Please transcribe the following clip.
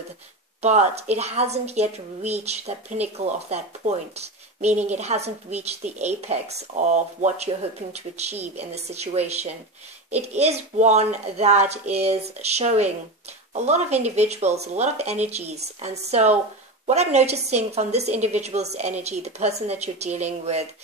But it hasn't yet reached the pinnacle of that point, meaning it hasn't reached the apex of what you're hoping to achieve in the situation. It is one that is showing a lot of individuals, a lot of energies. And so what I'm noticing from this individual's energy, the person that you're dealing with,